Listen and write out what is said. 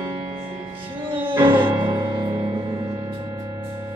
Can let go.